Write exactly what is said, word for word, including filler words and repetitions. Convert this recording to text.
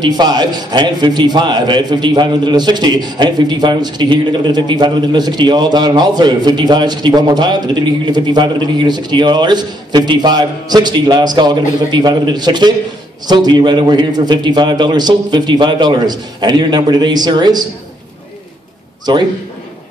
fifty-five and fifty-five and fifty-five and sixty and fifty-five and sixty here, gonna be fifty-five and sixty all down and all through. fifty-five, sixty, one more time. fifty-five and sixty dollars. fifty-five, sixty, last call, gonna be fifty-five and sixty. Sold to you right over here for fifty-five dollars. Sold fifty-five dollars. And your number today, sir, is? Sorry?